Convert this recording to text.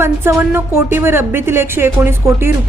55 कोटी व रब्बीतील 119 कोटी.